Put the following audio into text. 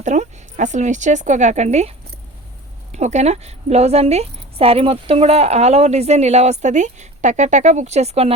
మాత్రం అసలు మిస్ చేసుకోకాకండి, ఓకేనా? బ్లౌజ్ అండి. శారీ మొత్తం కూడా all over design ఇలా వస్తుంది. టకా టకా బుక్ చేసుకోండి.